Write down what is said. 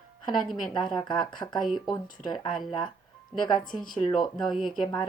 하나님의 나라가 가까이 온 줄을 알라. 내가 진실로 너희에게